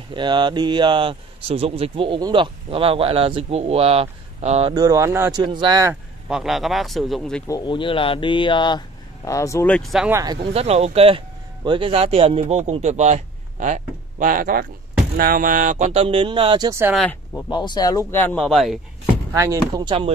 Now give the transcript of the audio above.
Đi sử dụng dịch vụ cũng được, các bác gọi là dịch vụ đưa đón chuyên gia, hoặc là các bác sử dụng dịch vụ như là đi du lịch dã ngoại cũng rất là ok. Với cái giá tiền thì vô cùng tuyệt vời. Đấy. Và các bác nào mà quan tâm đến chiếc xe này, một mẫu xe Logan M7 2010.